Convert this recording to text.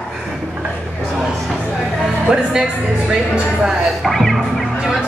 What is next is Raven 25. Do you want